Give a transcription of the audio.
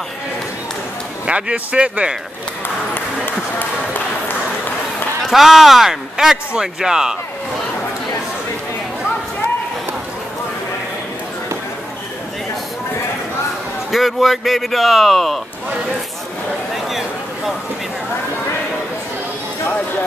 Now just sit there. Time! Excellent job. Good work, baby doll. Thank you. Oh, you mean her.